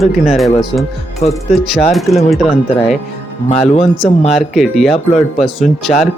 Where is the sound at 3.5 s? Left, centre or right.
Centre.